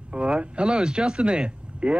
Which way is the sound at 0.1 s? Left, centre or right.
Right.